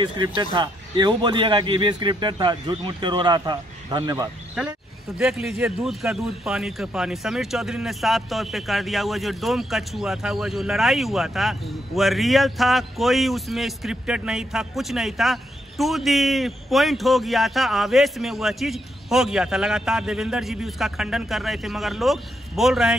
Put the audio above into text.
Scripted था, Yahoo बोलिएगा कि ये भी स्क्रिप्टेड था, झूठ मूठ के रो रहा था। धन्यवाद। तो देख लीजिए, दूध का दूध पानी का पानी। समीर चौधरी ने साफ तौर पे कर दिया, वह जो डोमकच हुआ था, वह जो लड़ाई हुआ था, वह रियल था, कोई उसमें स्क्रिप्टेड नहीं था, कुछ नहीं था, to the point हो गया था, आवेश में वह चीज हो गया था। लगातार देवेंद्र जी भी उसका खंडन कर रहे थे, मगर लोग बोल रहे हैं।